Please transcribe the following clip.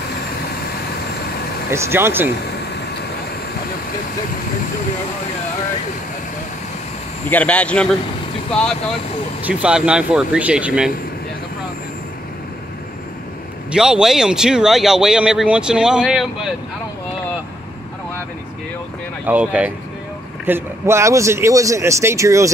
It's Johnson. You got a badge number? 2594. 2594. Appreciate you, man. Yeah, no problem, man. You all weigh them too, right? You all weigh them every once in a while? We weigh them, but I don't have any scales, man. I used to have some scales. Because, well, I wasn't. It wasn't a state trooper. It was